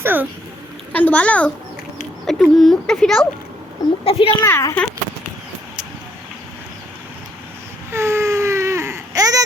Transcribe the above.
চান্দু ভালো, একটু মুখটা ফিরাও, মুখটা ফিরাও না। হ্যাঁ।